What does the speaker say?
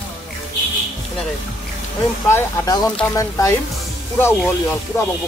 এনেকৈ আমি প্ৰায় আধা ঘণ্টামান টাইম পূৰা উহলি হ'ল, পূৰা বক।